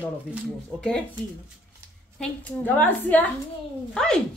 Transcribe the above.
All of it to us, okay? Thank you. Gabasia. Hi.